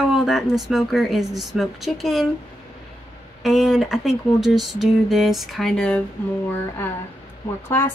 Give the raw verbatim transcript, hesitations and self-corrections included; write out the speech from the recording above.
All that in the smoker is the smoked chicken. And I think we'll just do this kind of more, uh, more classy.